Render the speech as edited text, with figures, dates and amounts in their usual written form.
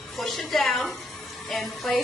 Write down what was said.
Push it down and place.